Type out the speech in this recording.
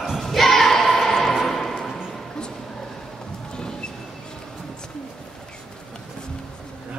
Yeah!